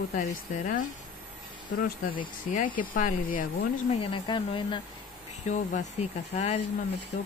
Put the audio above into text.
Τα αριστερά προς τα δεξιά και πάλι διαγώνισμα για να κάνω ένα πιο βαθύ καθάρισμα με πιο